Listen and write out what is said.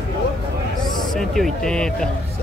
180.